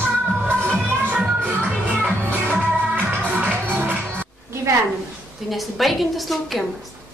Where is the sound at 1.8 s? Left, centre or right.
Right.